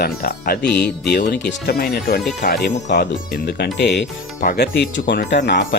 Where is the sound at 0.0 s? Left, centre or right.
Left.